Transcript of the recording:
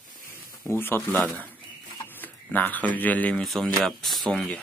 U sotiladi. Narxi 150 ming so'm deyapmiz so'mga.